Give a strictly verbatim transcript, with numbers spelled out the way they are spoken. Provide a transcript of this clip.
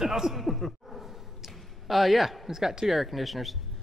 Uh, yeah, it's got two air conditioners.